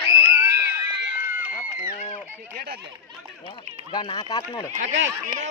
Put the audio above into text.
ಈಗ 4 ಆತ್ ನೋಡು.